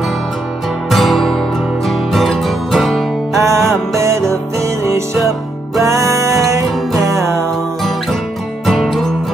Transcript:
I better finish up right now.